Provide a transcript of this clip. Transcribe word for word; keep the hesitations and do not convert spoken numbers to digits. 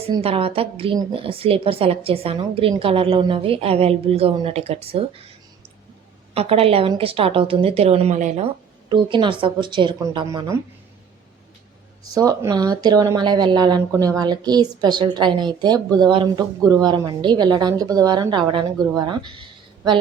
చేసిన తర్వాత green sleeper select చేశాను. గ్రీన్ కలర్లో ఉన్నవి అవైలబుల్గా ఉన్న టికెట్స్. అక్కడ లెవెన్కి స్టార్ట్ అవుతుంది తిరువణ్ణామలైలో, టూకి నర్సాపూర్ చేరుకుంటాం మనం. సో నా తిరువణ్ణామలై వెళ్ళాలనుకునే వాళ్ళకి స్పెషల్ ట్రైన్ అయితే బుధవారం టు గురువారం అండి. వెళ్ళడానికి బుధవారం, రావడానికి గురువారం. వెళ్ళ.